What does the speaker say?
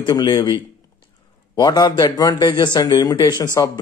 Levi. What are the advantages and limitations of